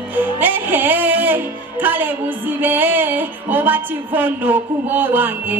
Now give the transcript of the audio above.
Ehe, kale buzibe oba kivondo okuba owange.